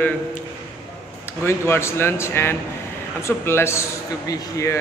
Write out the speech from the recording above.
Going towards lunch, and I'm so blessed to be here.